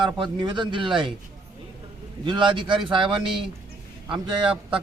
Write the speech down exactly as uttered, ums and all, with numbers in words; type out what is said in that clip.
मार्फत निवेदन दिलेलं आहे. जिल्हाधिकारी साहेबांनी आमच्या या.